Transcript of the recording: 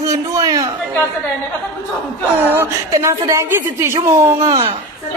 คืนด้วยอ่ะ เป็นการแสดงนะคะท่านผู้ชม โอ้แต่นางแสดง 24 ชั่วโมงอ่ะ